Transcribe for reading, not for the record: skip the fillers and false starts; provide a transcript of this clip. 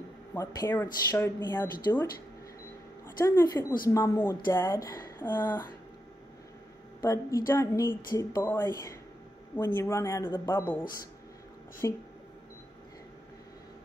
My parents showed me how to do it. I don't know if it was Mum or Dad, but you don't need to buy when you run out of the bubbles. I think.